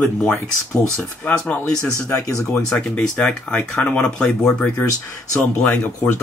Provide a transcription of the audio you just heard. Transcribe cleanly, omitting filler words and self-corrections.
Bit more explosive. Last but not least, since this deck is a going second base deck, I kind of want to play board breakers, so I'm playing, of course,